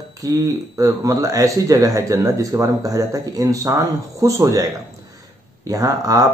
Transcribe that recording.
की मतलब ऐसी जगह है जन्नत जिसके बारे में कहा जाता है कि इंसान खुश हो जाएगा। यहाँ आप।